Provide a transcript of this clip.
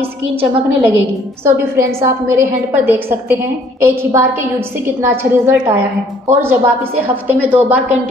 Skin चमकने लगेगी। So difference आप मेरे हैंड पर देख सकते हैं, एक ही बार के यूज से कितना अच्छा रिजल्ट आया है। और जब आप इसे हफ्ते में 2 बार।